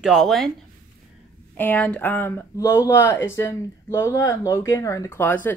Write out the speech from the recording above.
Dolan. And Lola and Logan are in the closet.